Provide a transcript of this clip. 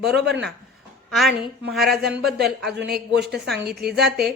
बरोबर ना? आणि महाराजांबद्दल अजून एक गोष्ट सांगितली जाते.